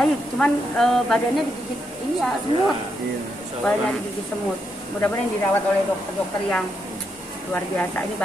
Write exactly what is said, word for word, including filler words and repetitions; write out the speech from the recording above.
Baik, cuman eh, badannya digigit ini ya semut. Iya. Badannya digigit semut. Mudah-mudahan dirawat oleh dokter-dokter yang luar biasa ini.